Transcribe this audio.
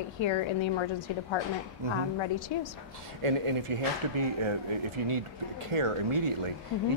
Here in the emergency department, ready to use. And if you have to be, if you need care immediately,